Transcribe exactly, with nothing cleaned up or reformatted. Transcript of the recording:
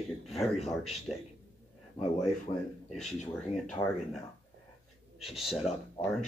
A very large stick. My wife went, she's working at Target now. She set up orange.